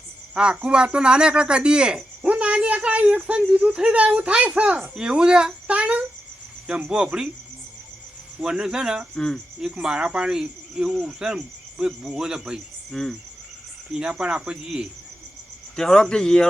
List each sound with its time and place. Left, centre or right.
0.3 s speech: centre
4.9 s speech: centre
6.7 s speech: centre
8.4 s speech: centre
9.1 s speech: centre
9.6 s speech: centre
11.0 s cricket: centre
12.1 s speech: centre
12.9 s speech: centre
14.0 s speech: right
15.7 s speech: centre